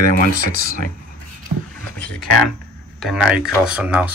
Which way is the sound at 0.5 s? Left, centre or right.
Left.